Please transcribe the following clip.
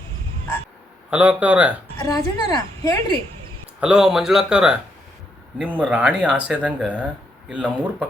Hello ಅಕ್ಕ ಅವ್ರ. ರಾಜಣ್ಣರ, ಹೇಳ್ರಿ. ಹಲೋ ಮಂಜುಳಾ ಅಕ್ಕ ಅವ್ರ, ನಿಮ್ಮ ರಾಣಿ ಆಸೆದಂಗೆ ಇಲ್ಲಿ ನಮ್ಮೂರ ಪಕ್ಕ.